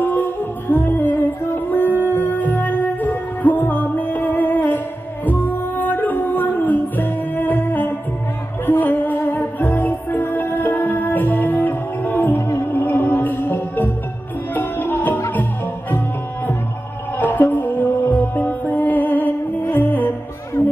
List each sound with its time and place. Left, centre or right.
0.0 s music: left
12.4 s music: left
12.6 s music: left
17.2 s music: left